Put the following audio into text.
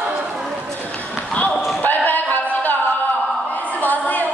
빨빨 갑시다. 하지 마세요.